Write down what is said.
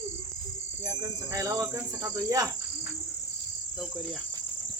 या कंस खायला वा, कंस खातो या, लवकर या.